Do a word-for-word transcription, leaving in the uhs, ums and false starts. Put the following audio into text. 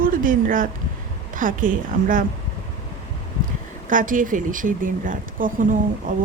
দিন রাত থাকে, আমরা কাটিয়ে ফেলি সেই দিন রাত। কখনো।